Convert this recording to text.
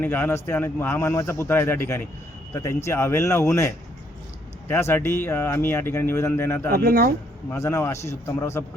घाण असते आणि महामानवाचा पुतळा आहे त्या ठिकाणी, तर त्यांची अवहेलना होऊ नये त्यासाठी आम्ही या ठिकाणी निवेदन देण्यात आलं. आपलं नाव? माझं नाव आशिष उत्तमराव सपकाळ.